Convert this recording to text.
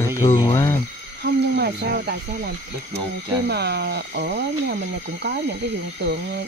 Thương quá. Không, nhưng mà sao, tại sao là khi mà ở nhà mình này cũng có những cái hiện tượng.